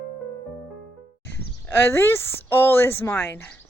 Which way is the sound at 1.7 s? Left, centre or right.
Left.